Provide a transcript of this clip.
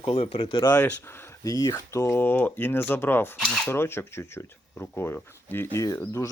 Коли притираєш їх, то і не забрав мусорочок чуть-чуть рукою. І дуже.